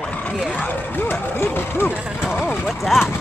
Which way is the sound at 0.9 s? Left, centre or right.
Left.